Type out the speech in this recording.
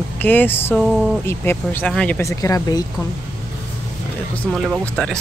Queso y peppers. Ah, yo pensé que era bacon. A mi esposo no le va a gustar eso.